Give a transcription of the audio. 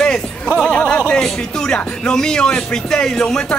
Voy a darte escritura, lo mío es freestyle, lo muestro.